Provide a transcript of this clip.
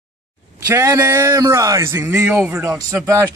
Can-Am Rising, the Overdog, Sebastian.